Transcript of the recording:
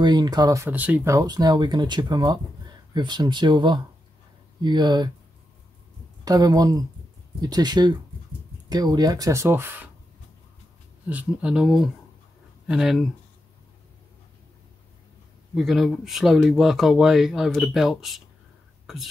Green colour for the seat belts. Now we're going to chip them up with some silver. You dab them on your tissue, get all the excess off as normal, and then we're going to slowly work our way over the belts, because